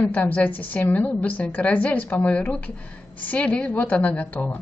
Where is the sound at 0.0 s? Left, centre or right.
Left.